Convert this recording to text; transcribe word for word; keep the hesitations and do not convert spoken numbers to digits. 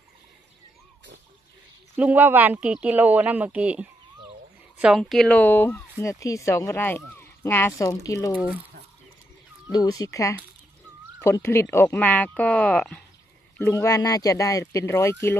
ลุงว่าหวานกี่กิโลนะเมื่อกี้ สองกิโลเนื้อที่สองไร่ งาสองกิโล ดูสิคะ ผลผลิตออกมาก็ ลุงว่าน่าจะได้เป็นร้อยกิโล